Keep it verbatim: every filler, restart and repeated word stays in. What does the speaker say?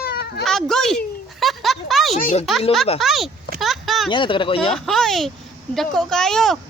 Agoy! Ay! Sobrang kilo na ba? Ay! Nya na taga ko inyo. Ay! Dako kayo.